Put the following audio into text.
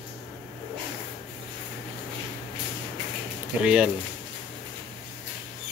Real.